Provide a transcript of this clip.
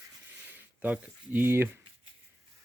Так, і.